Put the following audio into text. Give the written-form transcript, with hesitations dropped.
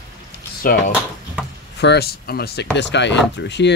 So first I'm gonna stick this guy in through here.